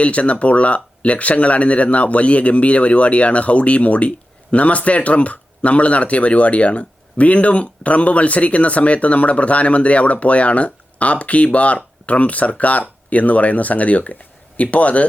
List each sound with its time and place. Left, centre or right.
0.0 s speech: left